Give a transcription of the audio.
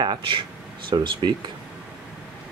Hatch, so to speak.